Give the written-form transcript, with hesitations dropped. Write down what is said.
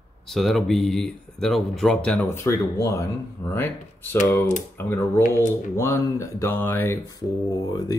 So that'll drop down to a 3 to 1, right? So I'm going to roll one die for